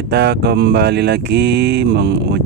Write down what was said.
Kita kembali lagi menguji.